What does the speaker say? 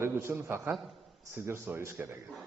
Uchun faqat sigir so'yish kerak edi.